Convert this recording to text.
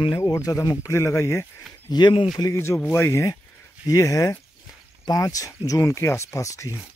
हमने और ज़्यादा मूंगफली लगाई है। ये मूंगफली की जो बुआई है ये है 5 जून के आसपास की।